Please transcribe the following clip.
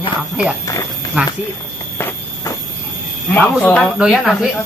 Apa ya? Nasi. Kamu suka doyan nasi?